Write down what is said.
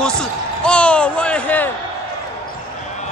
Oh, what a hit!